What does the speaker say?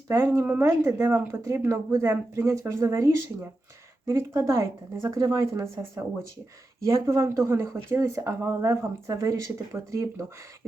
Певні моменти, де вам потрібно буде прийняти важливе рішення, не відкладайте, не закривайте на це все очі. Як би вам того не хотілося, а вам, левам, це вирішити потрібно. І